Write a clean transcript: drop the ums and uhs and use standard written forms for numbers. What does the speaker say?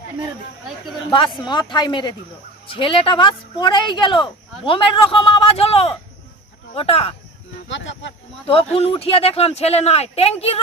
বাস মাথায় মেরে দিল। ছেলেটা বাস পড়েই গেল, বোমের রকম আওয়াজ হলো ওটা। তখন উঠিয়ে দেখলাম ছেলে নাই, ট্যাঙ্কির।